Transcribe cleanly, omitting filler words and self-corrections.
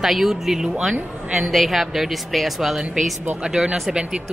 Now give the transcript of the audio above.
Tayud Liloan, and they have their display as well on Facebook, Adorno 72.